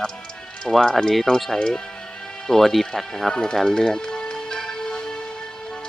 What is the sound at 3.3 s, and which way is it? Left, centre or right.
Speech, left.